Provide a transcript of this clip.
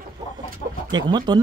Ces kuv muab tua.